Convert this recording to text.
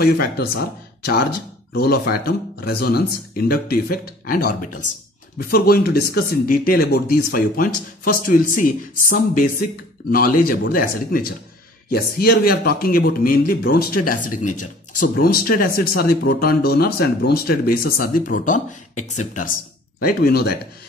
Five factors are charge, role of atom, resonance, inductive effect and orbitals. Before going to discuss in detail about these 5 points, first we will see some basic knowledge about the acidic nature. Yes, here we are talking about mainly Bronsted acidic nature. So Bronsted acids are the proton donors and Bronsted bases are the proton acceptors, right? We know that.